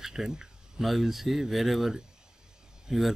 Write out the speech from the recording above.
Extent. Now you will see wherever you are.